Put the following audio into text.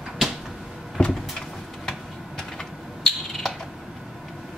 (no speech)